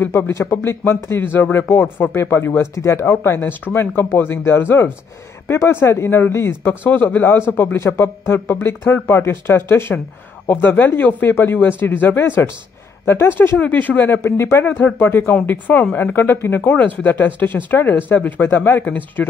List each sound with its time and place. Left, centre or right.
0.0 s speech: left
7.6 s speech: left
13.6 s speech: left
14.6 s speech: left
16.0 s speech: left